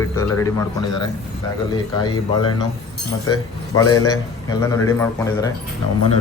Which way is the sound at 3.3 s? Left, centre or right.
Centre.